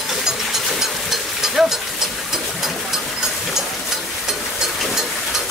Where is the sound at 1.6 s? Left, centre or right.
Centre.